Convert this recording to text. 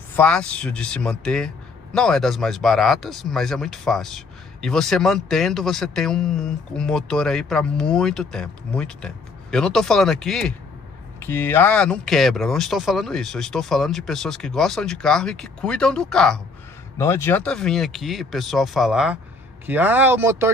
Fácil de se manter, não é das mais baratas, mas é muito fácil. E você mantendo, você tem um motor aí pra muito tempo, muito tempo. Eu não tô falando aqui que, ah, não quebra, não estou falando isso. Eu estou falando de pessoas que gostam de carro e que cuidam do carro. Não adianta vir aqui, pessoal, falar que, ah, o motor